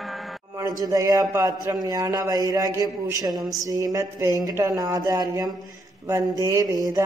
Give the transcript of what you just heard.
ராமானுஜதயா பாத்திரம் ஞான வைராகிய பூஷணம் ஸ்ரீமத் வெங்கடநாதாரியம் வந்தே வேத.